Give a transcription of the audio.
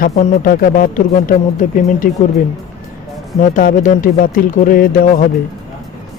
56 টাকা 72 ঘন্টার মধ্যে পেমেন্টটি করবেন, নয়তো আবেদনটি বাতিল করে দেওয়া হবে।